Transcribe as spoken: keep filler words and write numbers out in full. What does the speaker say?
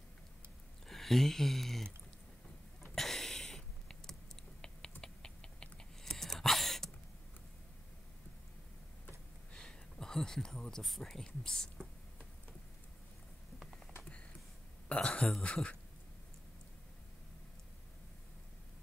Oh no, the frames. Oh.